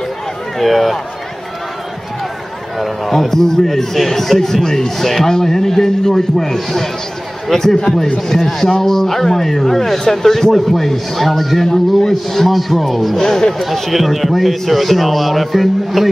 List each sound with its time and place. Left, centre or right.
0.6 s a man's voice: centre
2.8 s a man's voice: centre